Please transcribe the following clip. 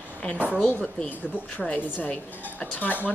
And for all that the book trade is a tight one.